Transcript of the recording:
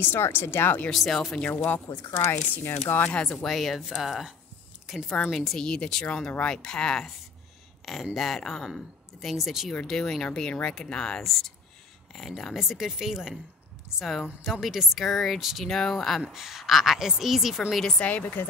You start to doubt yourself and your walk with Christ, you know, God has a way of confirming to you that you're on the right path and that the things that you are doing are being recognized. And it's a good feeling. So don't be discouraged, you know. It's easy for me to say because